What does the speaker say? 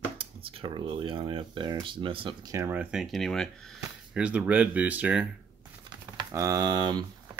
Let's cover Liliana up there. She's messing up the camera, I think. Anyway, here's the red booster.